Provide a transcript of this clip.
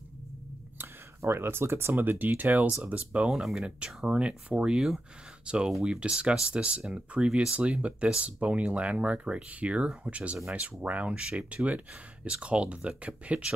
All right, let's look at some of the details of this bone. I'm going to turn it for you. So we've discussed this in the previously, but this bony landmark right here, which has a nice round shape to it, is called the capitulum.